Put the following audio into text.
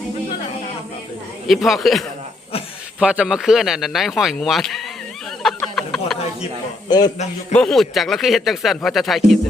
อีพ่อคือ พอจะมาเคลื่อนน่ะนายห้อยงวน พ่อถ่ายคลิป เออบ่หูจักแล้วคือเฮ็ดจังซั่นพอจะถ่ายคลิป